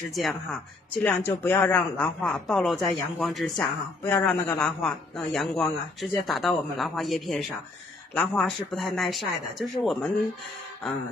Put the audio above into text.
时间哈，尽量就不要让兰花暴露在阳光之下哈，不要让那个兰花那个阳光啊直接打到我们兰花叶片上，兰花是不太耐晒的。就是我们。